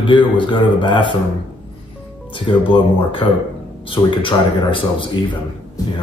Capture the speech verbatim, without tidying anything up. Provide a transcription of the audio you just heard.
Do was go to the bathroom to go blow more coke so we could try to get ourselves even, you know.